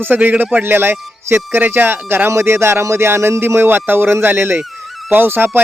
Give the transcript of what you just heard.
सगळीकडे पडलेला आहे. शेतकऱ्याच्या घरामध्ये, दारामध्ये आनंदीमय वातावरण झालेलं आहे. पाऊस हा.